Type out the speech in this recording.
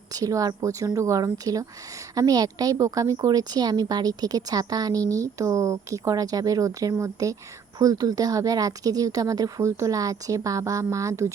ছিল আর প্রচণ্ড গরম ছিল। আমি একটাই বোকামি করেছি, আমি বাড়ি থেকে ছাতা আনিনি। তো কি করা যাবে, রোদ্রের মধ্যে ফুল তুলতে হবে। আর আজকে যেহেতু আমাদের ফুল তোলা আছে, বাবা মা দুজন।